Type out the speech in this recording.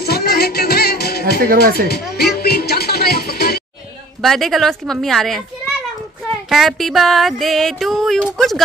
ऐसे करो, ऐसे। बर्थडे कल उसकी मम्मी आ रहे हैं। Happy birthday to you. कुछ।